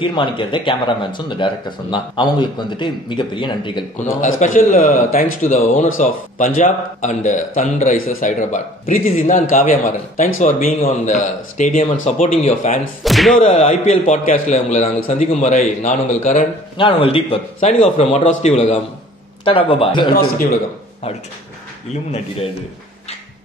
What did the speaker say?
தீர்மானிக்கிறதே கேமராமேன்ஸும் இந்த டேரக்டர்ஸும் தான். அவங்களுக்கு வந்துட்டு மிகப்பெரிய நன்றிகள். Special thanks to the owners of Punjab and Sunrisers Hyderabad, Preity Zinta and Kavya Maran. Thanks for being on the stadium and supporting your fans. இன்னொரு IPL பாட்காஸ்ட்ல உங்களை நாங்கள் சந்திக்கும் வரை நான் உங்கள் கரண், நான் உங்கள் Deepak, signing off from Atrocity உலகம். டாடா பாய். அட்ராசிட்டி உலகம். அடுத்து இலுமினாட்டிடா இது.